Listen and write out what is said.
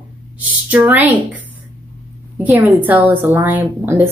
Strength. You can't really tell it's a lion on this.